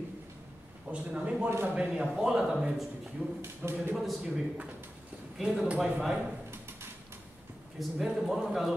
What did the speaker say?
ώστε να μην μπορεί να μπαίνει από όλα τα μέρη του σπιτιού με οποιαδήποτε συσκευή. Κλείνετε το Wi-Fi και συνδέεται μόνο με καλώδιο.